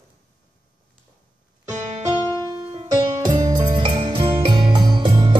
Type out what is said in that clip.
(no speech)